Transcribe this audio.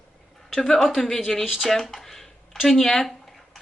Czy Wy o tym wiedzieliście, czy nie?